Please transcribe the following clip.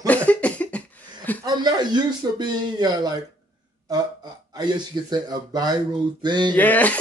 I'm not used to being I guess you could say a viral thing. Yeah.